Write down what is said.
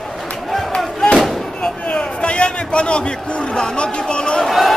Wstajemy panowie, kurwa, nogi bolą!